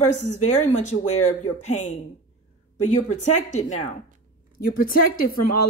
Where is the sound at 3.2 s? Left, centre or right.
Left.